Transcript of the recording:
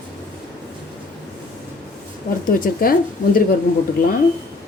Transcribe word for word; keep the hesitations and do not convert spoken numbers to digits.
வறுத்து வச்சுருக்க முந்திரி பருப்பும் போட்டுக்கலாம்.